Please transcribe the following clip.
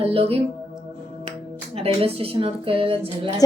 ಅಲ್ಲೋಗಿ railway station ಅವ್ರ ಕೈಲೆಲ್ಲ ಜಗಳ.